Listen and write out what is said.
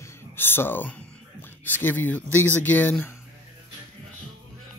So let's give you these again.